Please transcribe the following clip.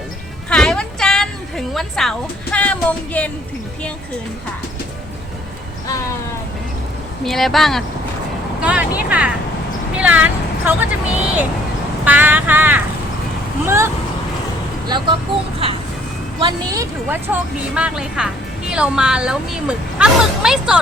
ขายวันจันทร์ถึงวันเสาร์5โมงเย็นถึงเที่ยงคืนค่ะ มีอะไรบ้างอะ ก็นี่ค่ะ ที่ร้านเขาก็จะมีปลาค่ะหมึก แล้วก็กุ้งค่ะ วันนี้ถือว่าโชคดีมากเลยค่ะ ที่เรามาแล้วมีหมึกถ้าหมึกไม่สด